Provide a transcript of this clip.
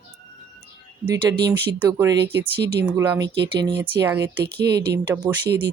দুইটা ডিম সিদ্ধ করে রেখেছি, ডিমগুলো আমি কেটে নিয়েছি আগে থেকে। এই ডিমটা বসিয়ে দিচ্ছি।